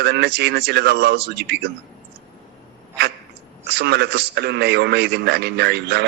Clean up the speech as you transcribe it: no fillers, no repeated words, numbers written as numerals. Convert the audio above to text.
തന്നെ ചെയ്യുന്ന ചിലത് അള്ളാഹു സൂചിപ്പിക്കുന്നു.